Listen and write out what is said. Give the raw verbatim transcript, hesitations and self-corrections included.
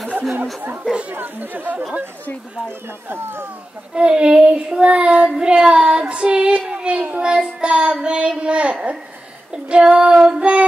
Rychle, bratři, rychle stávejme do.